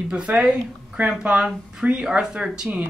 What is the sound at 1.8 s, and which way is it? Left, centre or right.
Speech, centre.